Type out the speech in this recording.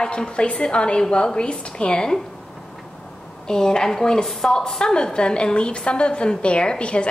I can place it on a well-greased pan, and I'm going to salt some of them and leave some of them bare because